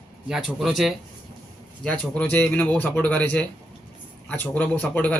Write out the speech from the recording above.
જ્યાં છોકરો છે એમને બહુ સપોર્ટ કરે છે. આ છોકરો બહુ સપોર્ટ કરે.